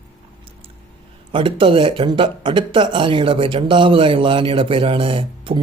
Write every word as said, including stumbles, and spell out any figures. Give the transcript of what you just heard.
അടുത്തത് രണ്ട് അടുത്ത ആനയുടെ പേര്, രണ്ടാമതായുള്ള ആനയുടെ പേരാണ്.